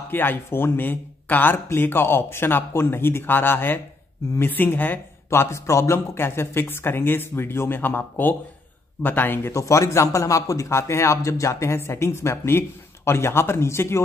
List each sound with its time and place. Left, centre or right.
0.1 s speech: left
9.5 s speech: left